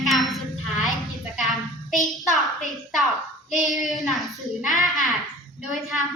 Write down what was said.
กรรมสุดท้ายกิจกรรม ติ๊กตอกติ๊กตอกรีวิวหนังสือน่าอ่าน โดยทาง